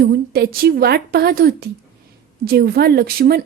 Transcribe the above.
घेऊन त्याची वाट पाहत होती. जेव्हा लक्ष्मण.